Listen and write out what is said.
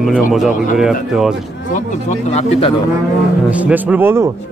Million bozor pul beryapti hozir. Sotdim, sotdim, olib ketadi. Necha pul bo'ldi bu?